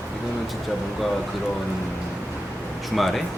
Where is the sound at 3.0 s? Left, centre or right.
Centre.